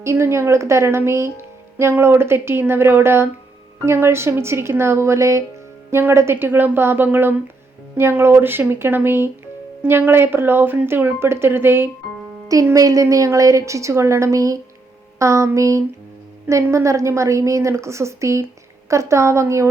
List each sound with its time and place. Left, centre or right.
0.0 s speech: right
12.7 s a woman's voice: right